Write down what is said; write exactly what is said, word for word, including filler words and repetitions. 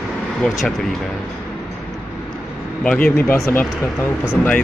वो अच्छा तरीका है। बाकी अपनी बात समाप्त करता हूँ। पसंद आई।